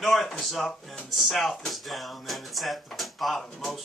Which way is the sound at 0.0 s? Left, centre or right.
Centre.